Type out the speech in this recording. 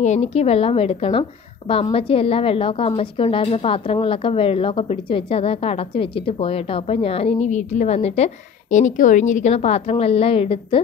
എനിക്ക് വെള്ളം എടുക്കണം. അപ്പോൾ അമ്മച്ചി എല്ലാ വെള്ളമൊക്കെ അമ്മച്ചിക്കുണ്ടായിരുന്ന പാത്രങ്ങളിലൊക്കെ വെള്ളമൊക്കെ പിടിച്ച് വെച്ച് അതൊക്കെ അടച്ച് വെച്ചിട്ട് പോയേട്ടോ. അപ്പോൾ ഞാനിനി വീട്ടിൽ വന്നിട്ട് എനിക്ക് ഒഴിഞ്ഞിരിക്കുന്ന പാത്രങ്ങളെല്ലാം എടുത്ത്.